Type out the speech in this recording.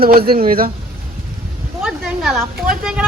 పోతుంది మీద. పోతు దెంగాల, పోతు దెంగ.